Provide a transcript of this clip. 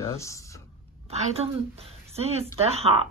Yes. But I don't think it's that hot.